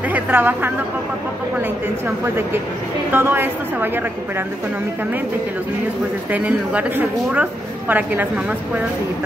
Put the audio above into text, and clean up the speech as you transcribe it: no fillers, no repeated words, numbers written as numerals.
Trabajando poco a poco con la intención pues de que todo esto se vaya recuperando económicamente y que los niños pues estén en lugares seguros para que las mamás puedan seguir trabajando.